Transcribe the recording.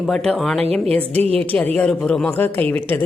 மேம்பாட்டு ஆணையம் SDAT அதிகாரப்பூர்வமாக கைவிட்டது.